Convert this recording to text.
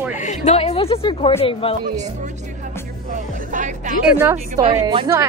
No, it was just recording, but How much storage do you have on your phone? Like 5,000 enough storage. No,